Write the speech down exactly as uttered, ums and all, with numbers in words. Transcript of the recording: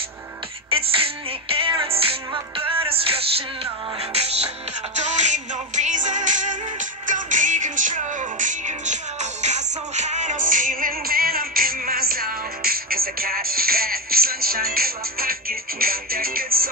It's in the air, it's in my blood, it's rushing on. I don't need no reason, don't need control. I fly so high, no ceiling when I'm in my zone. 'Cause I got that sunshine in my pocket, got that good soul.